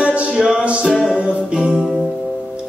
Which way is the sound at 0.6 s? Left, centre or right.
Right.